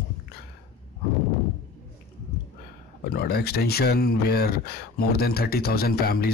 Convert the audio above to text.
Noida Extension, where more than 30,000 families.